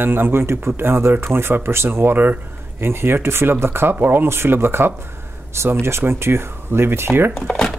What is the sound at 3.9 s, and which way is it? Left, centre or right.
Speech, right.